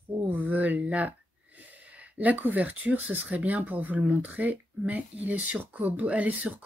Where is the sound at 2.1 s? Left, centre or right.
Right.